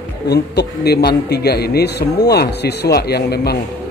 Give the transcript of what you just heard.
Untuk di MAN 3 ini semua siswa yang memang